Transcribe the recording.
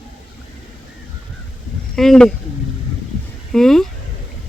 ഉണ്ട്.